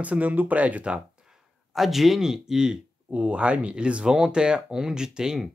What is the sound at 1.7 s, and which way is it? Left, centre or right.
Speech, centre.